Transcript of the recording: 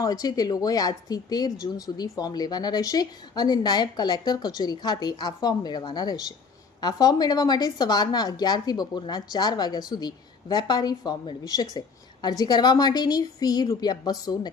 હોય છે તે લોકોએ આજથી 13 જૂન સુધી ફોર્મ લેવાના રહેશે અને નાયબ કલેક્ટર કચેરી ખાતે આ ફોર્મ મેળવવાના રહેશે. આ ફોર્મ મેળવવા માટે સવારના 11થી બપોરના 4 વાગ્યા સુધી વેપારી ફોર્મ મેળવી શકશે. અરજી કરવા માટેની ફી રૂપિયા 200.